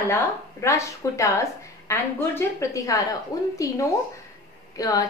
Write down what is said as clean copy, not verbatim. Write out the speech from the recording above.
Rashtrakutas and Gurjara Pratihara, उन तीनों।